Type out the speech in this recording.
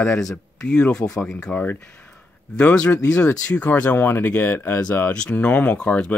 That is a beautiful fucking card. These are the two cards I wanted to get as just normal cards, but